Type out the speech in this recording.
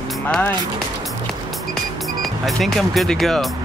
Mine. I think I'm good to go.